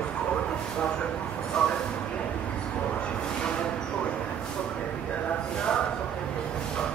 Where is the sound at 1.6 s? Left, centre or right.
Centre.